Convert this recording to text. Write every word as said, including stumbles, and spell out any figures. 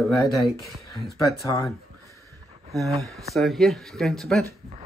A headache. It's bedtime. Uh, so yeah, going to bed.